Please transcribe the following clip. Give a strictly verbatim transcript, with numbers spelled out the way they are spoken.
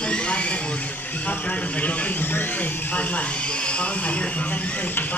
Five seconds, the top driver for victory in first place in five laps, followed by Eric in second place with five.